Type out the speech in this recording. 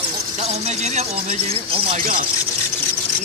Sen OMG'ni yap, OMG'ni. Oh my god.